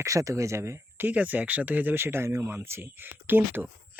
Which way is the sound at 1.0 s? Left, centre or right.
Right.